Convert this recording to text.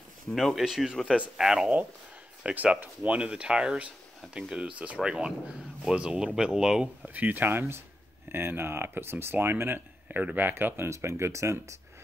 No issues with this at all, except one of the tires, I think it was this right one, was a little bit low a few times, and I put some slime in it, aired it back up, and it's been good since.